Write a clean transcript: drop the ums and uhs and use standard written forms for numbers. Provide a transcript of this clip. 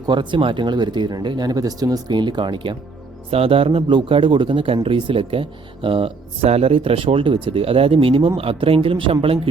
കുറച്ച് മാറ്റങ്ങൾ വരുത്തിയിട്ടുണ്ട്. ഞാനിപ്പോൾ ജസ്റ്റ് ഒന്ന് സ്ക്രീനിൽ കാണിക്കാം. സാധാരണ ബ്ലൂ കാർഡ് കൊടുക്കുന്ന കൺട്രീസിലൊക്കെ സാലറി ത്രഷോൾഡ് വെച്ചത്, അതായത് മിനിമം അത്രയെങ്കിലും ശമ്പളം.